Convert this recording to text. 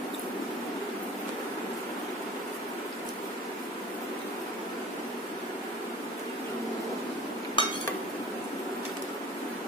(no speech)